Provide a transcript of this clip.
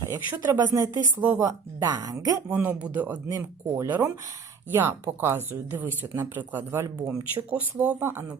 Якщо треба знайти слово bag, воно буде одним кольором. Я показую, дивись, от, наприклад, в альбомчику слово, ану.